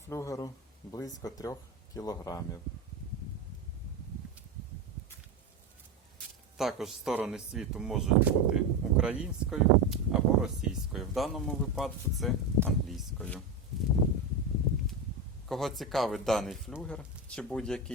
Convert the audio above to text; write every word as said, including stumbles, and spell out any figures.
Флюгеру близько трьох кілограмів. Також сторони світу можуть бути українською або російською. В даному випадку це англійською. Кого цікавить даний флюгер чи будь-який